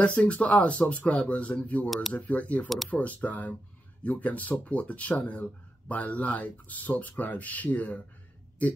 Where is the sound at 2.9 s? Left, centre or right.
Centre.